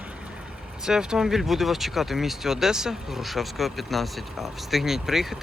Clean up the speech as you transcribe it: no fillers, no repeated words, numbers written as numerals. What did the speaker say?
Цей автомобіль буде вас чекати в місті Одеса, Грушевського 15А. Встигніть приїхати.